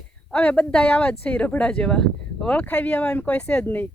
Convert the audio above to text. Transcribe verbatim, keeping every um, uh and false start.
અમે બધા આવા જ છે રભડા જેવા, વળખાવી આવા એમ કોઈ છે જ નહીં.